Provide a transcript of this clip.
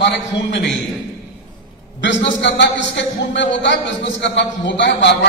हमारे खून में नहीं है। बिजनेस करना किसके खून में होता है? बिजनेस करना होता है मारवाड़ी।